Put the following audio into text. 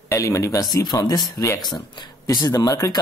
element. You can see from this reaction. This is the mercuric.